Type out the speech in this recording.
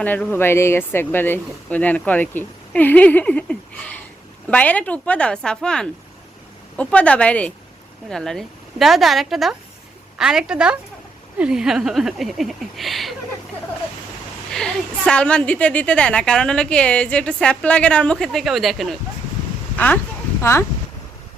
রুহু বাইরে গেছে একবারে। ওই দেন করে কি। বাইরে একটু উপর দাও সাফওয়ান, উপর দাও বাইরে। ওরে আল্লাহ রে, দাও দাও, আরেকটা দাও, আরেকটা দাও। আরে আল্লাহ রে। সালমান দিতে দিতে দেয় না, কারণ হলো কি, এই যে একটু স্যাপ লাগে না আর মুখের থেকে। ওই দেখেন ওই। আ আ।